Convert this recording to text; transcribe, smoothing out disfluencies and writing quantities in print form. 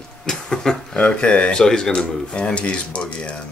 Okay. So he's going to move. And he's boogieing.